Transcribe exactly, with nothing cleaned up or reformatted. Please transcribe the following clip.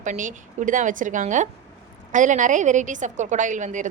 பண்ணி இப்படி தான் வச்சுருக்காங்க. அதில் நிறைய வெரைட்டிஸ் ஆஃப் crocodile வந்து.